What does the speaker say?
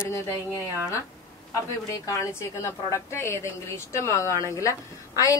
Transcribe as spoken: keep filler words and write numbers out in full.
വരുന്നത് ഇങ്ങനെയാണ്. അപ്പൊ ഇവിടെ കാണിച്ചേക്കുന്ന പ്രൊഡക്റ്റ് ഏതെങ്കിലും ഇഷ്ടമാകുകയാണെങ്കിൽ അതിന്.